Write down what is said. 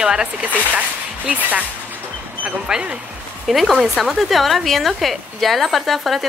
Llevar, así que si estás lista, acompáñame. Miren, comenzamos desde ahora viendo que ya en la parte de afuera tiene